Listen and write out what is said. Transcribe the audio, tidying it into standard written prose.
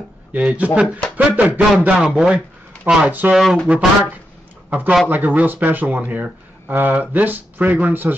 Yeah, just put the gun down, boy. All right, so we're back. I've got like a real special one here. This fragrance has